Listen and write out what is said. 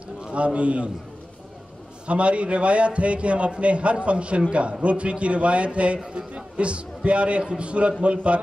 आमीन। हमारी रिवायत है कि हम अपने हर फंक्शन का, रोटरी की रिवायत है, इस प्यारे खूबसूरत मुल्क।